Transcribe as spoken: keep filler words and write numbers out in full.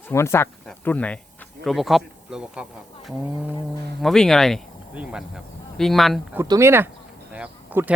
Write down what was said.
สงวนศักดิ์รุ่นไหนโรบอคอป โรบอคอปครับ อ๋อมาวิ่งอะไรนี่ วิ่งมันครับ วิ่งมันขุดตรงนี้นะ นะครับ ขุดแถ